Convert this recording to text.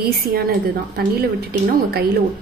ஈஸியான இதுதான். தண்ணியில் விட்டுட்டிங்கன்னா உங்கள் கையில்.